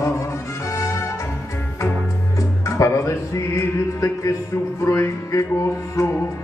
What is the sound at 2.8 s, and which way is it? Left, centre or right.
Mantra, left.